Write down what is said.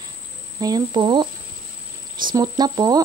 Ngayon po, smooth na po.